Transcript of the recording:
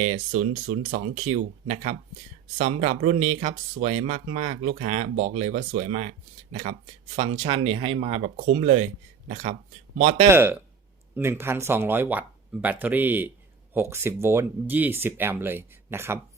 002Q นะครับสำหรับรุ่นนี้ครับสวยมากๆ ลูกค้าบอกเลยว่าสวยมากนะครับ ฟังก์ชันเนี่ยให้มาแบบคุ้มเลยนะครับ มอเตอร์ 1,200 วัตต์ แบตเตอรี่ 60 โวลต์ 20 แอมป์เลยนะครับ